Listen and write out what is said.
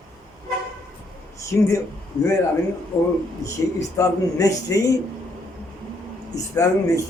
Şimdi Zübeyir abinin o şey, üstadın mesleği.